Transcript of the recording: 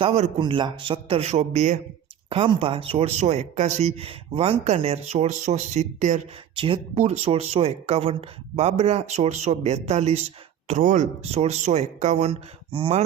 Savarkundla 1702, Khambha 1681, Wankaner 1670, Jetpur 1651, Babra 1642, Dhrol 1651.